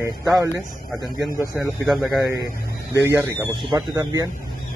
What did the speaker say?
Estables, atendiéndose en el hospital de acá de Villarrica. Por su parte también,